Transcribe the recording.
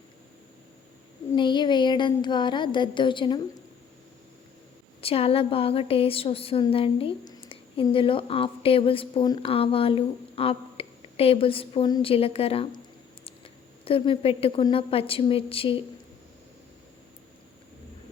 నెయ్యి వేయడం ద్వారా దద్దోజనం చాలా బాగా టేస్ట్ వస్తుందండి. ఇందులో half table spoon ఆవాలు, half table spoon జీలకర్ర, తురిమి పెట్టుకున్న పచ్చిమిర్చి.